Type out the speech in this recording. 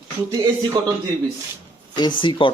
Suti AC cotton three piece. AC.